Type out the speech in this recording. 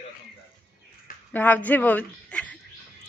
ভাবছে।